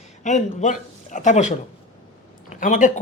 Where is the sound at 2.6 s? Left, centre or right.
Left.